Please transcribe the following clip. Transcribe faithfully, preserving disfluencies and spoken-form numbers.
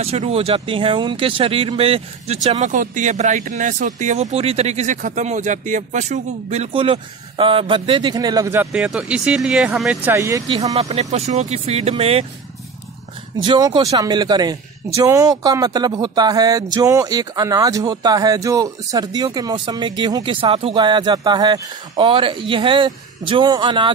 शुरू हो जाती हैं। उनके शरीर में जो चमक होती है, ब्राइटनेस होती है, वो पूरी तरीके से ख़त्म हो जाती है। पशु बिल्कुल भद्दे दिखने लग जाते हैं। तो इसीलिए हमें चाहिए कि हम अपने पशुओं की फीड में जौ को शामिल करें। जौ का मतलब होता है, जौ एक अनाज होता है जो सर्दियों के मौसम में गेहूं के साथ उगाया जाता है और यह जौ अनाज।